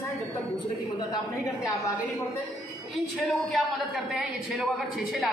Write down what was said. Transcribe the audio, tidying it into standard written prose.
है जब तक दूसरे की मदद आप नहीं करते, आप आगे नहीं बढ़ते। तो इन 6 लोगों की आप मदद करते हैं, ये 6 लोग अगर 6-6 लाख।